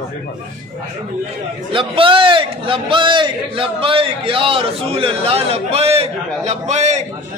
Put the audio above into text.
लब्बैक लब्बैक लब्बैक या रसूल अल्लाह, लब्बैक लब्बैक।